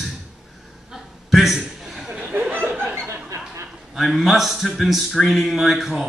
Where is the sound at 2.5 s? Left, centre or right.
Right.